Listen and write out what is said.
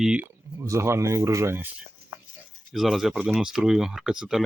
І загальною врожайністю. І зараз я продемонструю ркацитель.